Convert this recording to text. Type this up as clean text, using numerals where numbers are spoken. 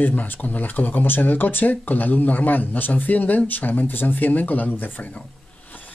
Mismas, cuando las colocamos en el coche, con la luz normal no se encienden, solamente se encienden con la luz de freno.